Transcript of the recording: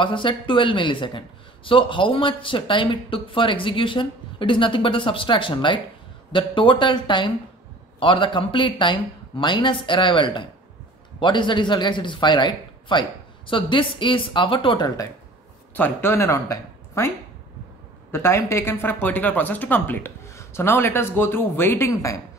Process at 12 millisecond. So how much time it took for execution? It is nothing but the subtraction, right? The total time or the complete time minus arrival time. What is the result, guys? It is 5, right? 5. So this is our total time. Sorry, turnaround time. Fine. The time taken for a particular process to complete. So now let us go through waiting time.